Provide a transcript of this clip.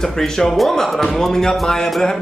It's a pre-show warm-up, and I'm warming up my